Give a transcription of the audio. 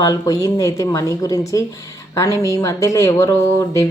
వాళ్ళు పోయింది అయితే మనీ గురించి. కానీ మీ మధ్యలో ఎవరో.